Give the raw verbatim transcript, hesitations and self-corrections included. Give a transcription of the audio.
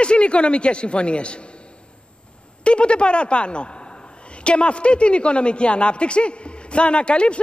Είναι οι οικονομικές συμφωνίες. Τίποτε παραπάνω. Και με αυτή την οικονομική ανάπτυξη θα ανακαλύψουν.